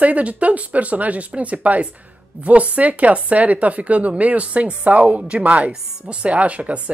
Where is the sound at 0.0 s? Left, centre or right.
Right.